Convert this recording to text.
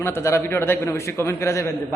না। তো যারা ভিডিওটা দেখবেন অবশ্যই কমেন্ট করে যাবেন যে।